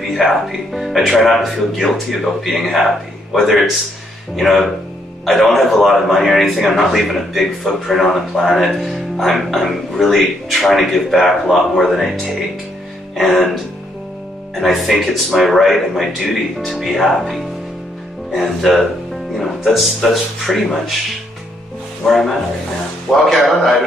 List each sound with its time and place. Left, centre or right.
0.1 s speech: centre
13.1 s speech: centre
14.5 s speech: centre
18.4 s speech: centre
22.0 s speech: centre